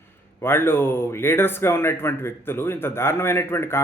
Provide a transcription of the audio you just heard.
వాళ్ళు లీడర్స్గా ఉన్నటువంటి వ్యక్తులు ఇంత దారుణమైనటువంటి.